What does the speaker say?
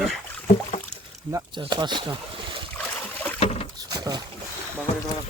না। চার, পাঁচটা, ছটা।